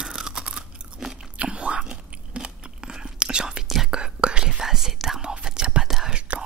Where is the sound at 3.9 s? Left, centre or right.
Centre.